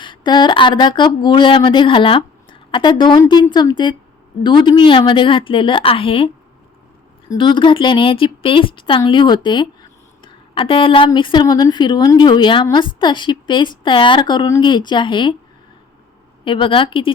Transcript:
तर अर्धा कप गूळ यामध्ये घाला. आता 2-3 चमचे दूध मी यामध्ये घातलेलं आहे. दूध घातल्याने याची पेस्ट चांगली होते. आता याला मिक्सरमधून फिरवून घेऊया. मस्त अशी पेस्ट तयार करून घ्यायची आहे. हे बघा किती.